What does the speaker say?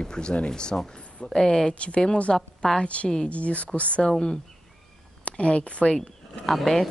Presenting. So, Tivemos a parte de discussão que foi aberta.